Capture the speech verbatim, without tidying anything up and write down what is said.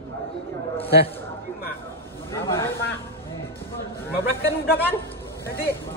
Nah. lima belas kan udah kan? Tadi.